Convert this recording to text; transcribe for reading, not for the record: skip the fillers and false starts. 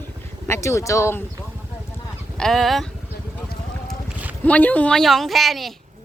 มาจู่โจม เออ หัวยุงหัวหยองแท้นี่